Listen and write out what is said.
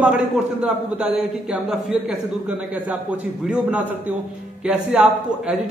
Marketing course के अंदर आपको बताया जाएगा कि कैमरा फियर कैसे दूर करना है, कैसे आपको अच्छी वीडियो बना सकते हो, कैसे आपको एडिटिंग।